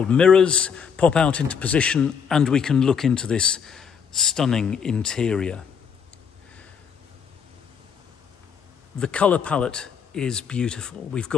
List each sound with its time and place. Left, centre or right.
0.0 s a man's voice: centre
9.0 s a man's voice: centre